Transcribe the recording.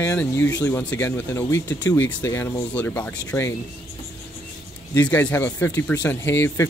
And usually, once again, within a week to 2 weeks, the animal is litter box trained. These guys have a 50% hay,